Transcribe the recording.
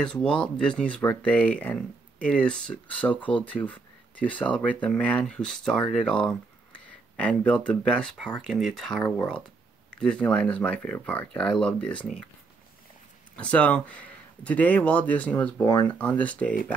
It's Walt Disney's birthday, and it is so cool to celebrate the man who started it all and built the best park in the entire world. Disneyland is my favorite park. I love Disney. So today, Walt Disney was born on this day.